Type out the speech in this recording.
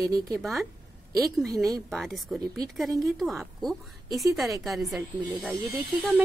देने के बाद 1 महीने बाद इसको रिपीट करेंगे तो आपको इसी तरह का रिजल्ट मिलेगा। ये देखिएगा, मैं